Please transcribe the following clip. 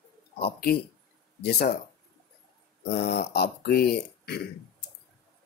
आपकी जैसा आपकी।